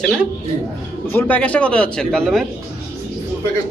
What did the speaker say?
না? ফুল প্যাকেজটা কত যাচ্ছেন কালদমের? Full package.